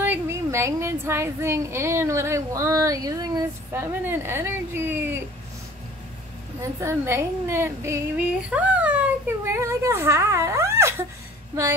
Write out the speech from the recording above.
Like me magnetizing in what I want, using this feminine energy. It's a magnet, baby. Ah, I can wear it like a hat. Ah! My